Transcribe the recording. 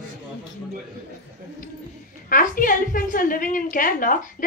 As the elephants are living in Kerala,